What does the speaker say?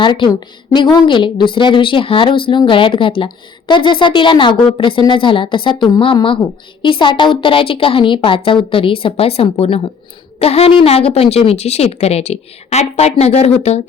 हार ठेवून निघून गेले. दुसऱ्या दिवशी हार उचलून गळ्यात घातला तर जसा तिला नागोबा प्रसन्न झाला तसा तुम्हा आम्हा हो. ही साठा उत्तराची कहाणी पाचा उत्तरी सफळ संपूर्ण हो. कहाणी नागपंचमीची शेतकऱ्याची. आटपाट नगर होतं.